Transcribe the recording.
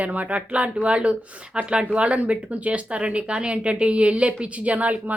అనమాట. అట్లాంటి వాళ్ళని పెట్టుకుని చేస్తారండి. కానీ ఏంటంటే ఈ వెళ్ళే పిచ్చి జనాలకి.